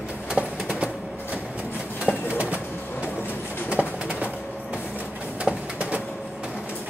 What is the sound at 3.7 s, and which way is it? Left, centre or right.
Pigeon, right.